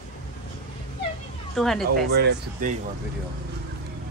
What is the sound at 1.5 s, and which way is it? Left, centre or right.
Speech, centre.